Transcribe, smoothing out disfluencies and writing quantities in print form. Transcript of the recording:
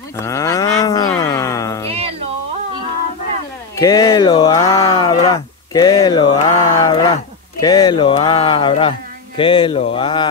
Ah. Que lo abra. Que lo abra, que lo abra, que lo abra, que lo abra.